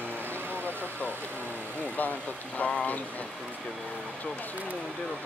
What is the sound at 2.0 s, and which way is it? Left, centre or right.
Vehicle, left.